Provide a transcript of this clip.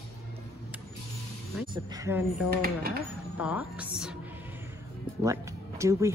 It's a Pandora box. What do we